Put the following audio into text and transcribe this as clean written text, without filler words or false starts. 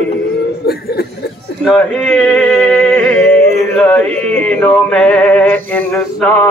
नहीं लाइनों में इंसान।